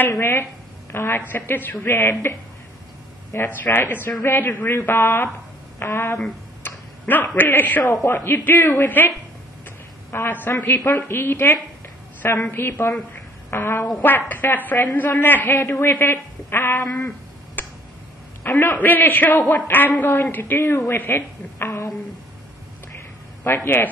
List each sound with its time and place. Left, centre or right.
0.2 s a woman's voice: left
3.4 s a man's voice: left
10.2 s a man's voice: left
17.6 s tick: left
18.4 s a man's voice: left
20.6 s speech: left
20.9 s a woman's voice: left
23.4 s a man's voice: left